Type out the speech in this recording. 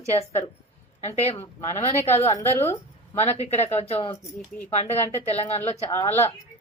చేస్తారు. అంటే మనమనే కాదు, అందరూ. మనకు ఇక్కడ కొంచెం ఈ పండుగ అంటే తెలంగాణలో చాలా.